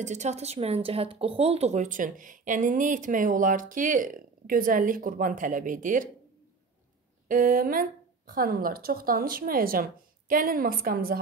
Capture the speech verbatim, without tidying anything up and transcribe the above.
Çatışmayan cəhət qoxu olduğu üçün, yəni nə etmək olar ki, gözəllik qurban tələb edir. E, mən xanımlar çox danışmayacağam. Gəlin maskamızı.